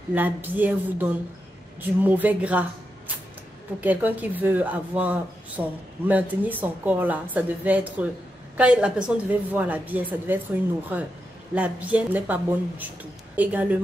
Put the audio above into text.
La bière vous donne du mauvais gras. Pour quelqu'un qui veut maintenir son corps là, ça devait être... Quand la personne devait voir la bière, ça devait être une horreur. La bière n'est pas bonne du tout. Également,